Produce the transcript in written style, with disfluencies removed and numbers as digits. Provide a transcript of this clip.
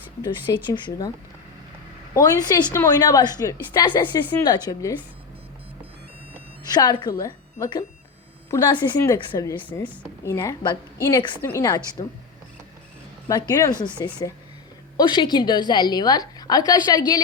Dur, seçeyim şuradan. Oyunu seçtim, oyuna başlıyorum. İstersen sesini de açabiliriz. Şarkılı. Bakın. Buradan sesini de kısabilirsiniz. Yine bak, yine kıstım, yine açtım. Bak, görüyor musunuz sesi? O şekilde özelliği var. Arkadaşlar gelin.